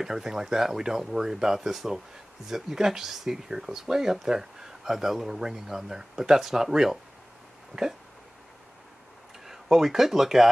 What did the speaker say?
And everything like that, and we don't worry about this little zip. You can actually see it here. It goes way up there, that little ringing on there, but that's not real. Okay? What we could look at